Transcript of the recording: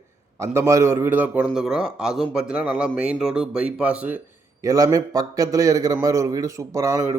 அந்த மாதிரி ஒரு வீடு தான் கொண்டு வந்துக்கிறோம். அதுவும் பார்த்தீங்கன்னா நல்லா main road, bypass எல்லாமே பக்கத்துலேயே இருக்கிற மாதிரி ஒரு வீடு, சூப்பரான வீடு.